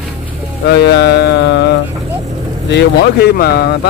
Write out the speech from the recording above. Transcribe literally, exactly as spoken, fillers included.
Rồi thì mỗi khi mà ta.